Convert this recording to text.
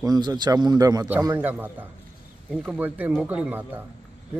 कौन सा? चामुंडा माता। चामुंडा माता, इनको बोलते हैं मुकड़ी माता।